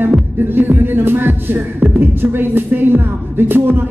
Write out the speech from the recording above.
Than living in a mansion. The picture ain't the same now, then you're not.